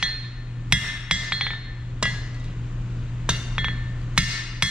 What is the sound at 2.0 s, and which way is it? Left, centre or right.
Hammer, right.